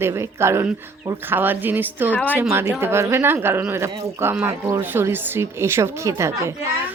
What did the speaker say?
দেবে, কারণ ওর খাওয়ার জিনিস তো হচ্ছে মা দিতে পারবে না, কারণ ওরা পোকা মাকড় সরীসৃপ এসব খেয়ে থাকে।